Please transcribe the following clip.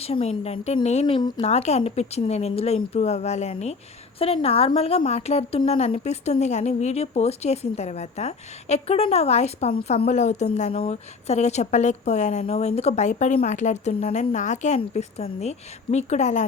విషయం ఏంటంటే నాకే అనిపించింది నేను ఎందులో ఇంప్రూవ్ అవ్వాలి అని. సో నేను నార్మల్గా మాట్లాడుతున్నాను అనిపిస్తుంది, కానీ వీడియో పోస్ట్ చేసిన తర్వాత ఎక్కడో నా వాయిస్ ఫంబుల్ అవుతుందనో, సరిగా చెప్పలేకపోయానో, ఎందుకో భయపడి మాట్లాడుతున్నానని నాకే అనిపిస్తుంది. మీకు కూడా అలా.